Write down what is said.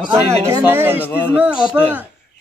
Ana, keyin eshitdingizmi, opa?